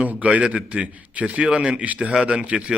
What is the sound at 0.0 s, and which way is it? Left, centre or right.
A man's voice, right.